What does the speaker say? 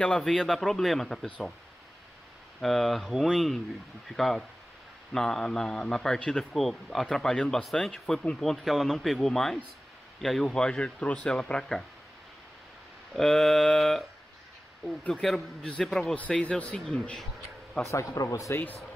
Ela veio a dar problema, tá, pessoal? Ruim, ficar na partida ficou atrapalhando bastante. Foi para um ponto que ela não pegou mais. E aí o Roger trouxe ela para cá. O que eu quero dizer para vocês é o seguinte. Passar aqui para vocês.